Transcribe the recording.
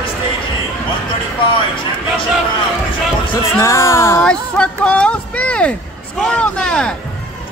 Staging, 135, championship round. Good snap. Nice circle spin. Score on that.